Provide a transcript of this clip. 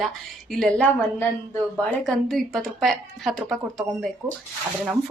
ಇಲ್ಲೆಲ್ಲ ಒಂದೊಂದು ಬಾಳೆಕಂದು 20 ರೂಪಾಯಿ, 10 ರೂಪಾಯಿ ಕೊಟ್ಟು ತೊಗೊಬೇಕು. ಆದರೆ ನಮ್ಮ.